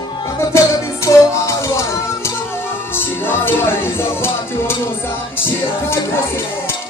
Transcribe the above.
I'm gonna tell you this for all white. All white is a party one. She a tight pussy.